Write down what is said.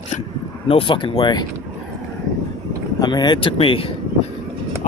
No fucking way. I mean, it took me.